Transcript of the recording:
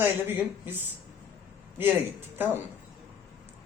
Ile bir gün biz bir yere gittik, tamam mı?